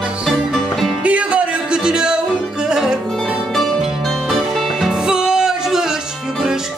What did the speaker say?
E agora que te não quero, vejo as figuras.